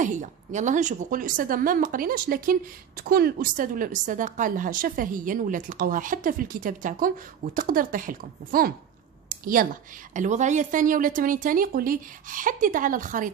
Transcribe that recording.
هي؟ يلا نشوفوا. قولي استاذه ما قريناش، لكن تكون الأستاذ ولا الأستاذة قال لها شفهيا ولا تلقوها حتى في الكتاب تاعكم وتقدر تطيح لكم، مفهوم؟ يلا الوضعية الثانية ولا التمرين الثاني، قول لي حدد على الخريطة.